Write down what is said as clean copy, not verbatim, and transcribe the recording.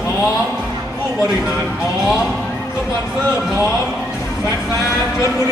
พร้อม ผู้บริหารพร้อม สปอนเซอร์พร้อม แฟนๆชลบุรี